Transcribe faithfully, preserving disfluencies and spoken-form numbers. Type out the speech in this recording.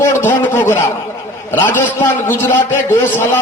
Gobardhan programme, Rajasthan গুজরাটে গোশালা।